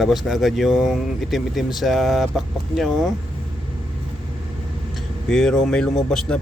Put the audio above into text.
Labas na agad yung itim-itim sa pakpak niya, oh. Pero may lumabas na.